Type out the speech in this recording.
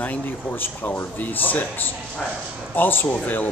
90 horsepower V6. Also available.